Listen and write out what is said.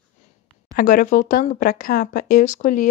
Agora, voltando para a capa, eu escolhi